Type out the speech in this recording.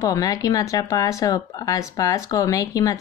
पौमा की मात्रा पास, आस पास, कौमे की मात्रा।